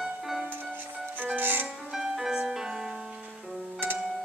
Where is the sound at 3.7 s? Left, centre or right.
Right.